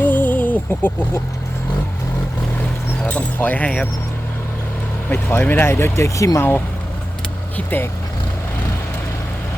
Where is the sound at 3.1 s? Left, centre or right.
Centre.